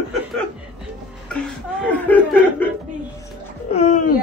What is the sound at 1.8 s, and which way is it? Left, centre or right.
Speech, centre.